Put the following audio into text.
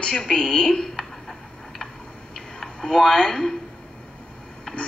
To be 1,